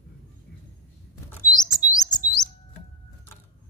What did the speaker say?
(no speech)